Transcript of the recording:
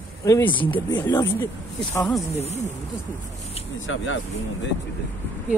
Эми зинда бе, ҳалам зинда. Ис ҳахан зинда биди, немедасти. Ин шаб як куҷо монда чиде.